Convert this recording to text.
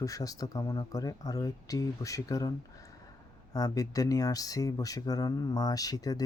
সুস্বাস্থ্য কামনা করে আরও একটি বশীকরণ বিদ্যা নিয়ে আসছি। বশীকরণ মা সীতা।